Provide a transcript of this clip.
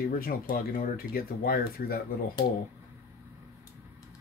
The original plug in order to get the wire through that little hole.